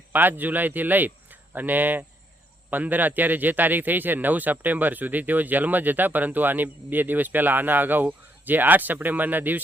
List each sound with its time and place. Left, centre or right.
0.1 s a man's voice: right